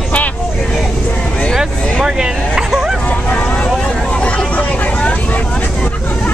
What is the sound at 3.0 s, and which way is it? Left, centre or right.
Hubbub, left.